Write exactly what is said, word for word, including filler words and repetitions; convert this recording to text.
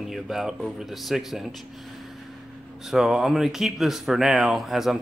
You about over the six inch. So I'm gonna keep this for now as I'm